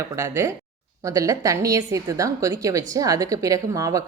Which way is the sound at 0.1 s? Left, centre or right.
Centre.